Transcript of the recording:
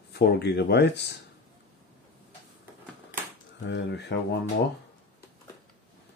4 gigabytes. And we have one more.